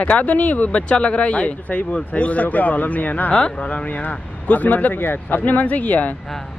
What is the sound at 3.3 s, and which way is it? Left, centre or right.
Speech, left.